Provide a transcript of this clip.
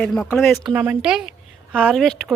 5 మొక్కలు వేసుకున్నామంటే హార్వెస్ట్.